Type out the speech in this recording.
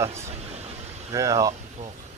ليها.